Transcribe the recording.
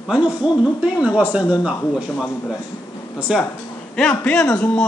Mas no fundo não tem um negócio andando na rua chamado empréstimo, tá certo? É apenas uma